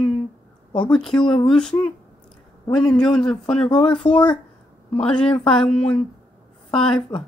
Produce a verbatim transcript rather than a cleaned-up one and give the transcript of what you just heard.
Barbecue Evolution, Lyndon Jones and Thunder four by four, Majin five one five.